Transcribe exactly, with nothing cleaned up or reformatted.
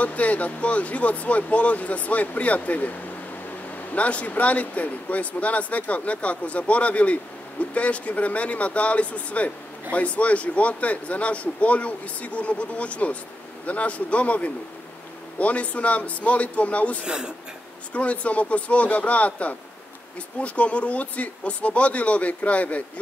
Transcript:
Da tko život svoj položi za svoje prijatelje. Naši branitelji, koje smo danas neka, nekako zaboravili, u teškim vremenima dali su sve, pa i svoje živote za našu bolju i sigurnu budućnost, za našu domovinu. Oni su nam s molitvom na usnama, s krunicom oko svoga vrata i s puškom u ruci oslobodili ove krajeve.